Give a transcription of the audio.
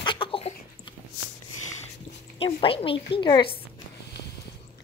Ow. You're biting my fingers.